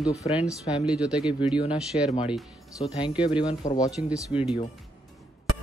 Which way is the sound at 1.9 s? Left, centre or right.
Centre.